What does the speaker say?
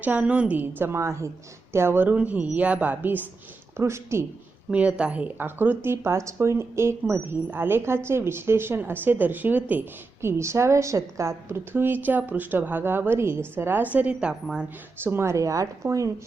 च्या नोंदी जमा आहेत. त्यावरूनही या बाबीस पुष्टी मिळत आहे. आकृती 5.1 मधील आलेखाचे विश्लेषण असे दर्शविते की 20व्या शतकात पृथ्वीच्या पृष्ठभागावरील सरासरी तापमान सुमारे 8.